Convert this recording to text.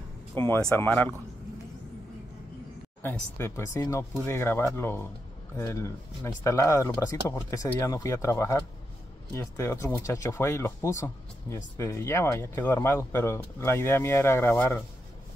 Como desarmar algo. Pues sí, no pude grabar la instalada de los bracitos porque ese día no fui a trabajar. Y este otro muchacho fue y los puso. Y ya quedó armado. Pero la idea mía era grabar.